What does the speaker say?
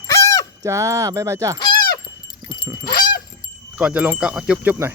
จ้า บ๊ายบายจ้า ก่อนจะลงก็จุ๊บๆหน่อย